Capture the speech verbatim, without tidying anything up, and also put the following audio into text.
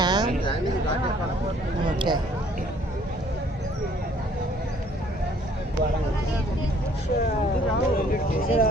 Okay.